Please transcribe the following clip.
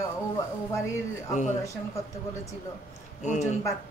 ওভারির operation করতে বলেছিল, ওজন বাড়তে।